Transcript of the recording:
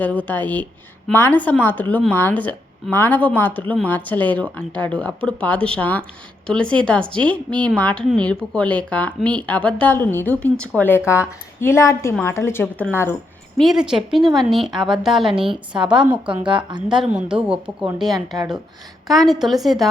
జరుగుతాయి. మానస మాతృలు మానవ మాతృలు మార్చలేరు అంటాడు. అప్పుడు పాదుషా, తులసీదాస్జీ, మీ మాటను నిలుపుకోలేక, మీ అబద్ధాలు నిరూపించుకోలేక ఇలాంటి మాటలు చెబుతున్నారు. మీరు చెప్పినవన్నీ అబద్ధాలని సభాముఖంగా అందరి ముందు ఒప్పుకోండి అంటాడు. కానీ తులసీదాస్.